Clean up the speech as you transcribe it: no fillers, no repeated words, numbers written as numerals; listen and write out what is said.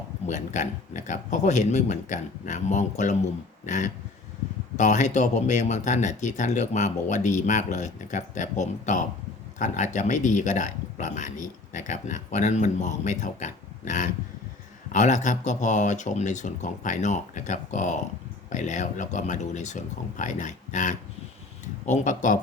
เหมือนกันนะครับ เพราะเขาเห็นไม่เหมือนกันนะมองคนละมุมนะ ต่อให้ตัวผมเองบางท่านนะที่ท่านเลือกมาบอกว่าดีมากเลยนะครับ แต่ผมตอบท่านอาจจะไม่ดีก็ได้ประมาณนี้นะครับนะเพราะนั้นมันมองไม่เท่ากันนะ เอาละครับก็พอชมในส่วนของภายนอกนะครับ ก็ไปแล้วแล้วก็มาดูในส่วนของภายในนะ องค์ประกอบ